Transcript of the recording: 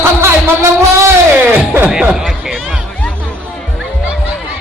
เขาไล่มันแล้วเว้ย เข็มอ่ะ